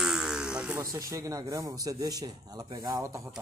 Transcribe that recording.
Para que você chegue na grama, você deixe ela pegar a alta rotação.